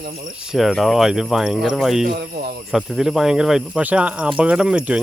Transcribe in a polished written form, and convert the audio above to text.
ചേടാ, ഇത് ഭയങ്കര സത്യത്തിൽ ഭയങ്കര വൈബ്. പക്ഷെ അപകടം പറ്റുമോ?